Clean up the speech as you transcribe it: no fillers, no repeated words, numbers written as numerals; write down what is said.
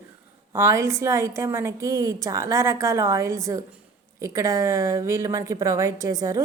ఆయిల్స్లో అయితే మనకి చాలా రకాల ఆయిల్స్ ఇక్కడ వీళ్ళు మనకి ప్రొవైడ్ చేశారు.